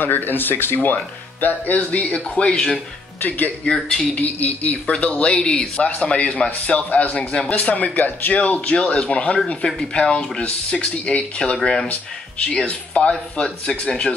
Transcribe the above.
161. That is the equation to get your TDEE for the ladies. Last time I used myself as an example. This time we've got Jill. Jill is 150 pounds, which is 68 kilograms. She is 5 foot 6 inches.